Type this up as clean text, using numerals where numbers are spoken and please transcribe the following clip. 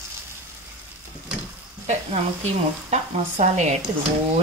നമുക്ക് ഈ മുട്ട മസാലയായിട്ട് ഇതുപോലെ.